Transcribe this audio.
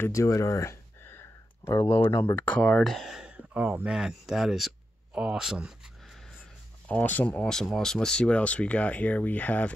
To do it or a lower numbered card. Oh man, that is awesome. Awesome, awesome, awesome. Let's see what else we got here. We have